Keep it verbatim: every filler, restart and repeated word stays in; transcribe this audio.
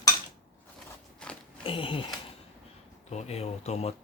ตัวเอวตัวมอ